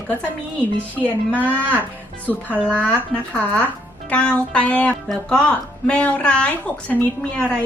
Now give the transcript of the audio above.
ก็จะมีวิเชียรมาศสุภลักษณ์นะคะ9แต้มแล้วก็แมวร้าย 6 ชนิดมีอะไร